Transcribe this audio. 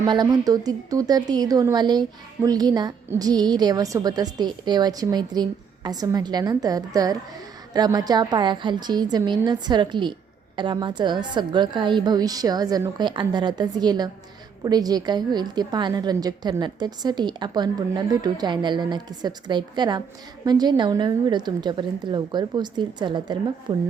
मला म्हणतो ती तू तर ती दोनवाले मुलगी ना जी रेवासोबत असते, रेवाची मैत्रीण. असं म्हटल्यानंतर तर रमाच्या पायाखालची जमीनच सरकली. रमाचं सगळं काही भविष्य जणू काही अंधारातच गेलं. पुढे जे काही होईल ते पाहणं रंजक ठरणार. त्याच्यासाठी आपण पुन्हा भेटू. चॅनलला नक्की सबस्क्राईब करा, म्हणजे नवनवीन व्हिडिओ तुमच्यापर्यंत लवकर पोहोचतील. चला तर मग पुन्हा.